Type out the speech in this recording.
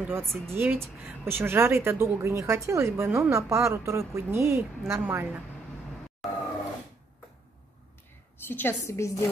29. В общем, жары-то долго не хотелось бы, но на пару-тройку дней нормально. Сейчас себе сделаю.